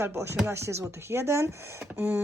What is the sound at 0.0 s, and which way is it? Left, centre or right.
Speech, right.